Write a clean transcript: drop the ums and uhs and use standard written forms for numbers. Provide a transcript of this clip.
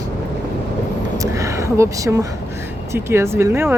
В общем, тільки я звільнилась.